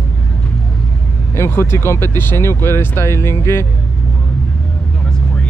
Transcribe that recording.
M5 Competition-ი უკვე რესტაილინგი.